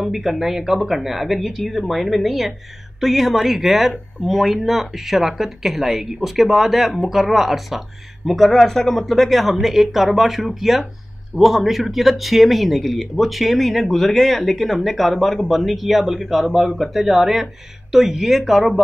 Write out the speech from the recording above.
भी करना है या कब करना है। अगर ये चीज़ माइंड में नहीं है तो ये हमारी गैर मुअय्यना शराकत कहलाएगी। उसके बाद है मुकर्ररा अरसा। मुकर्ररा अरसा का मतलब है कि हमने एक कारोबार शुरू किया, वो हमने शुरू किया था 6 महीने के लिए, वो 6 महीने गुजर गए हैं लेकिन हमने कारोबार को बंद नहीं किया बल्कि कारोबार को करते जा रहे हैं, तो ये कारोबार।